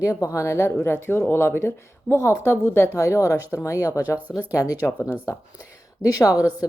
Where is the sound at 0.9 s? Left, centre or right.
Left.